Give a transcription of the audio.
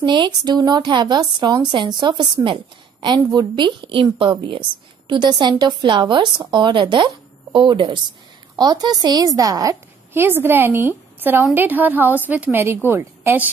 Snakes do not have a strong sense of smell and would be impervious to the scent of flowers or other odors. Author says that his granny surrounded her house with marigold as